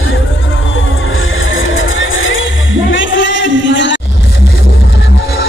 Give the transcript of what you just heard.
First.